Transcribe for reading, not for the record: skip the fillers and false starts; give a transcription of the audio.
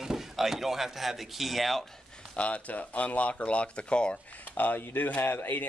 You don't have to have the key out to unlock or lock the car. You do have 8